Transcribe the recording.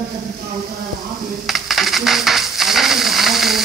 का होता है वहाँ पे उसको अलग।